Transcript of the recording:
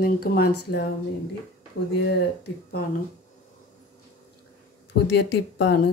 നിങ്ങൾക്ക് മനസ്സിലാവാൻ വേണ്ടി പുതിയ ടിപ്പാണ്.